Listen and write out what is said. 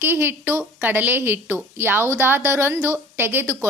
ಅಕ್ಕಿ ಹಿಟ್ಟು, ಕಡಲೆ ಹಿಟ್ಟು ಯಾವುದಾದರೊಂದು ತೆಗೆದುಕೊಳ್ಳಿ.